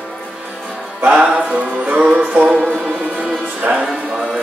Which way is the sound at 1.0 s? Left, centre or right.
Right.